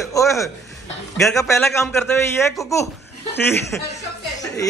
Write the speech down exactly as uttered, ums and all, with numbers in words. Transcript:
ओए, घर का पहला काम करते हुए ये है कुकू।